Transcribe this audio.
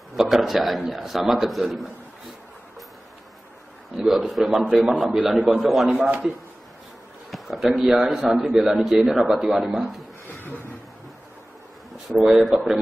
Pekerjaannya sama kezaliman. Enggak terus preman-preman belani konco wani mati. Kadang kiai santri belani kiai ini ra pati wani mati. Seruai preman.